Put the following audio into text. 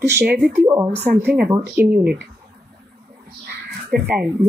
To share with you all something about immunity. The time.